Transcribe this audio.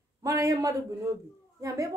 Mara ihe mmadụ bụ n'obi ya ma ebe.